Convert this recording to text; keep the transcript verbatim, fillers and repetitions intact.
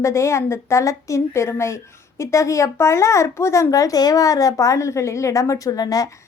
என்பதே அந்த தலத்தின் பெருமை. இத்தகைய பல அற்புதங்கள் தேவார பாடல்களில் இடம்பெற்றுள்ளன.